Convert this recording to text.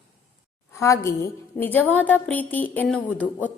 ಹಾಗೆಯೇ ನಿಜವಾದ ಪ್ರೀತಿ ಎನ್ನುವುದು.